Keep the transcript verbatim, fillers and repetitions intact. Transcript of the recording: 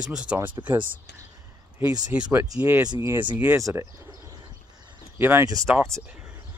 Muscle time is because he's he's worked years and years and years at it. You've only just started.